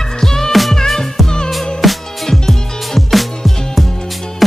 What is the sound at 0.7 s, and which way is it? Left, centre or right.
Music, centre.